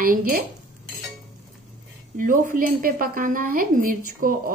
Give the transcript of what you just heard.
Low flame पे पकाना है मिर्च को।